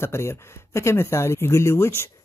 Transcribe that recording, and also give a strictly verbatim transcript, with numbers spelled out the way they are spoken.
التقرير. فكمثال يقول لي which.